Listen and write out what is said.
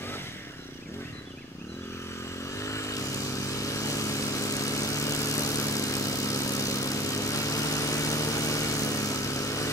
(no speech)